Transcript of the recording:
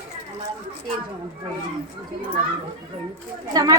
અમારા 13 જણ. તમારે.